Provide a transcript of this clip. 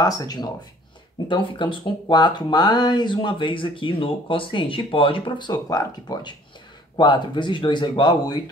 Passa de 9. Então, ficamos com 4 mais uma vez aqui no quociente. E pode, professor? Claro que pode. 4 vezes 2 é igual a 8.